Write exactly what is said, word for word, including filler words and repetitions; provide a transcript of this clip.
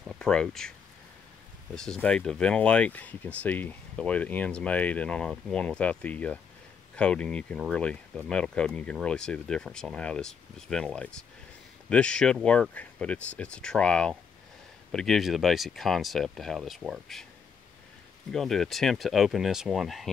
approach. This is made to ventilate. You can see the way the end's made, and on a one without the uh, coating, you can really, the metal coating, you can really see the difference on how this, this ventilates. This should work, but it's, it's a trial, but it gives you the basic concept of how this works. I'm going to attempt to open this one.